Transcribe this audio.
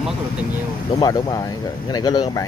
Mới có được tiền nhiều. Đúng rồi, đúng rồi. Cái này có lương các bạn.